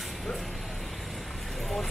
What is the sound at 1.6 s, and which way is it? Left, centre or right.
Vehicle, centre.